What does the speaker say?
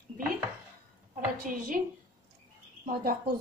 به، راه تيجي مذاقو.